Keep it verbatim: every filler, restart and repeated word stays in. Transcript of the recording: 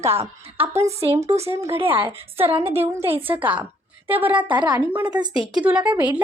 का आपण same to same घड्याळ सरांना देऊन द्यायचं का? त्यावर आता राणी म्हणत असते की तुला काय वेड.